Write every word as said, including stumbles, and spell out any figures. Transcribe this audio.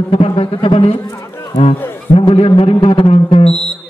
सफल भएको छ भने मङ्गोलियन मरिमको हातमा।